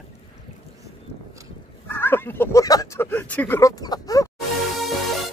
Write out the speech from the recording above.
뭐야, 저 징그럽다.